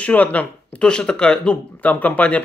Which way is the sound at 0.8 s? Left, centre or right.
Centre.